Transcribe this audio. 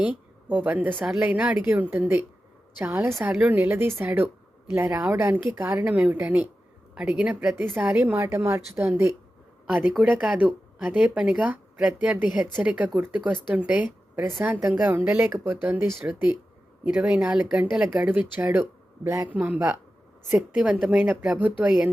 ఓ 100 సార్లైనా అడిగి ఉంటుంది. చాలాసార్లు నిలదీశాడు ఇలా రావడానికి కారణమేమిటని. అడిగిన ప్రతిసారి మాట మార్చుతోంది. అది కూడా కాదు, అదే పనిగా ప్రత్యర్థి హెచ్చరిక గుర్తుకొస్తుంటే ప్రశాంతంగా ఉండలేకపోతోంది శృతి. 24 గంటల గడువిచ్చాడు బ్లాక్ మాంబా. శక్తివంతమైన ప్రభుత్వ.